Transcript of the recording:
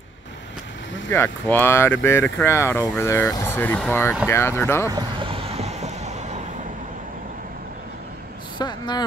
We've got quite a bit of crowd over there at the city park gathered up. Sitting there.